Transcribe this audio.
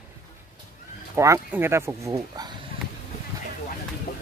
Quán người ta phục vụ.